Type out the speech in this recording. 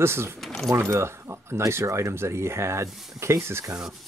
This is one of the nicer items that he had. The case is kind of